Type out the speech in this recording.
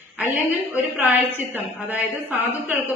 അല്ലെങ്കിൽ ഒരു പ്രായശ്ചിത്തം, അതായത് സാധുക്കൾക്ക്